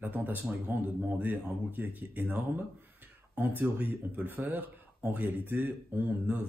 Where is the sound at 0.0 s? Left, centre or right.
Right.